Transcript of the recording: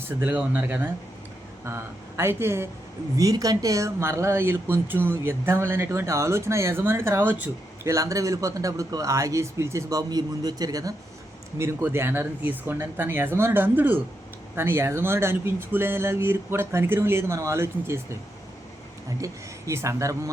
ప్రసిద్ధులుగా ఉన్నారు కదా. అయితే వీరికంటే మరలా వీళ్ళు కొంచెం ఇద్దామనేటువంటి ఆలోచన యజమానుడికి రావచ్చు. వీళ్ళందరూ వెళ్ళిపోతుంటే అప్పుడు ఆగేసి పిలిచేసి, బాబు మీరు ముందు వచ్చారు కదా, మీరు ఇంకో దేనారం తీసుకోండి అని తన యజమానుడు అందుడు. తన యజమానుడు అనిపించుకునేలా వీరికి కూడా కనికరం లేదు మనం ఆలోచన చేస్తే. అంటే ఈ సందర్భం.